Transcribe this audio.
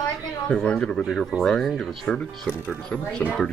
Hey, everyone, get a video here for Ryan. Get it started. 737, 737.